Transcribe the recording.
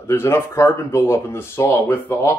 There's enough carbon buildup in this saw with the